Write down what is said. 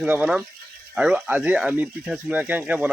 চুঙা বনাম। আৰু আজি আমি পিঠা চুঙা কেনেকৈ বনাম।